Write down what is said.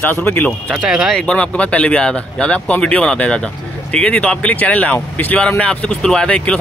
50 रुपये किलो। चाचा ऐसा है, एक बार मैं आपके पास पहले भी आया था, याद है आपको? हम वीडियो बनाते हैं चाचा, ठीक है जी। तो आपके लिए चैनल लाया हूँ। पिछली बार हमने आपसे कुछ तुलवाया था 1 किलो।